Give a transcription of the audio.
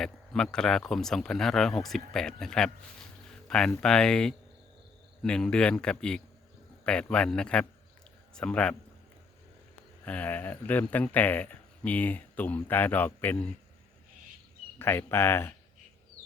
มกราคม 2568 นะครับ ผ่านไป 1 เดือนกับอีก 8 วันนะครับ สำหรับ เริ่มตั้งแต่มีตุ่มตาดอกเป็น ไข่ปลา